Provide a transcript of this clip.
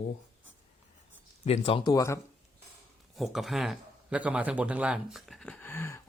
เด่น2ตัวครับ6กับ5แล้วก็มาทั้งบนทั้งล่าง